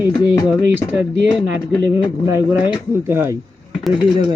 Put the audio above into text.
এই যে এইভাবে স্টার দিয়ে নাটগুলো এভাবে ঘোরায় ঘোরায় খুলতে হয়। দিয়ে।